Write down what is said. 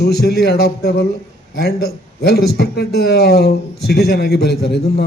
Socially adaptable and well respected citizen ಆಗಿ ಬೆಳೀತಾರೆ. ಇದನ್ನ.